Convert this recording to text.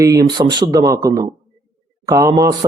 സംശുദ്ധമാക്കുന്നു. കാമാസ.